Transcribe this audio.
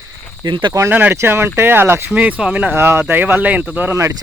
ఇంత కొండ నడిచామంటే ఆ లక్ష్మీ స్వామి దయ వల్లే ఇంత దూరం నడిచాం.